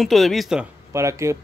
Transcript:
Punto de vista, para que